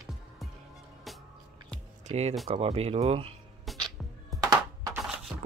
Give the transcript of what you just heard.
Okey, kita buka habis dulu.